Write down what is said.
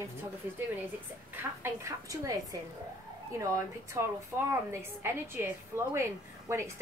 Photography is doing is it's encapsulating, you know, in pictorial form, this energy flowing when it's